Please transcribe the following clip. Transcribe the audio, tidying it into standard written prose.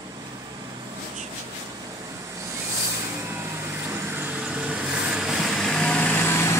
(no speech)